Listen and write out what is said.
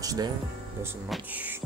There, doesn't much.